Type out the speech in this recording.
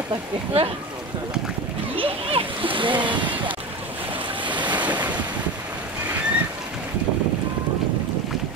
ったっけ？ね。